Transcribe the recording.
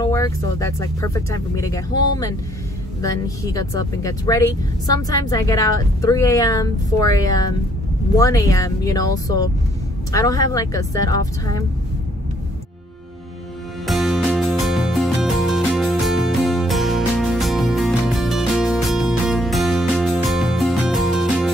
To work, so that's like perfect time for me to get home, and then he gets up and gets ready. Sometimes I get out at 3 a.m., 4 a.m., 1 a.m., you know, so I don't have like a set off time.